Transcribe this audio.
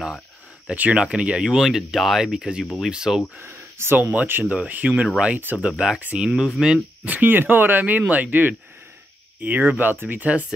Not? That you're not going to get? Are you willing to die because you believe so much in the human rights of the vaccine movement? You know what I mean? Like, dude, you're about to be tested.